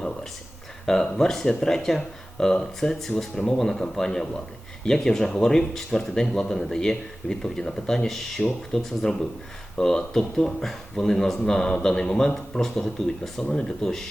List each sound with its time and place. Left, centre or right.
0.9 s speech: centre
13.4 s speech: left